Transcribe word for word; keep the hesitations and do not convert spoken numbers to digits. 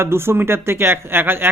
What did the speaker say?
দুশো মিটার থেকে এক।